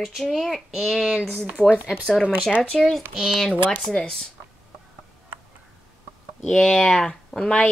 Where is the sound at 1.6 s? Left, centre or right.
Centre.